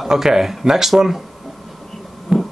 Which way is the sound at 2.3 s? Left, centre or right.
Centre.